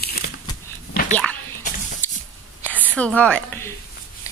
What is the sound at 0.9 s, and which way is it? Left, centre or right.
Dog, left.